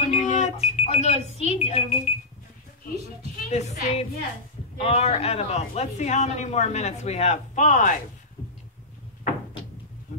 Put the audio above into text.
What? Are those seeds edible? You should change The seeds Yes. are edible. Let's see how many more minutes we have. 5.